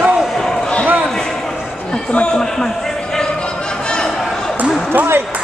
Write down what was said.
Come on. Come on, come on, come on. Come on, come on. Tight.